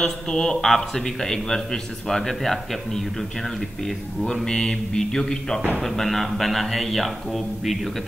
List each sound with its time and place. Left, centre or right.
0.0 s a man's voice: centre
4.5 s a man's voice: centre